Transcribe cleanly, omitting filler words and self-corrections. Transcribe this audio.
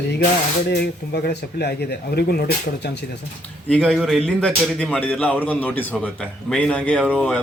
ಈಗ ಆಲ್ರೆಡಿ ತುಂಬ ಕಡೆ ಸಪ್ಲೈ ಆಗಿದೆ, ಅವರಿಗೂ ನೋಟಿಸ್ ಕೊಡೋ ಚಾನ್ಸ್ ಇದೆ ಸರ್? ಈಗ ಇವರು ಎಲ್ಲಿಂದ ಖರೀದಿ ಮಾಡಿದಿರಲ್ಲ, ಅವ್ರಿಗೊಂದು ನೋಟಿಸ್ ಹೋಗುತ್ತೆ. ಮೇಯ್ನ್ ಆಗಿ ಅವರು.